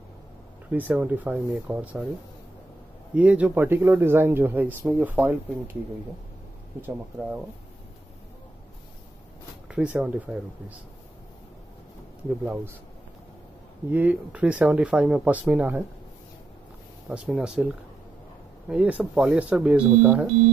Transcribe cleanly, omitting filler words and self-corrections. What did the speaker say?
375 में एक और साड़ी। ये जो पर्टिकुलर डिज़ाइन जो है इसमें ये फॉइल प्रिंट की गई है, ये चमक रहा है वो। 375 रुपीज़। ये ब्लाउज़, ये 375 में पश्मीना है, पश्मीना सिल्क। ये सब पॉलिएस्टर बेस होता है।